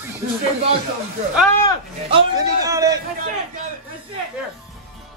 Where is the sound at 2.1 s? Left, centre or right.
Centre.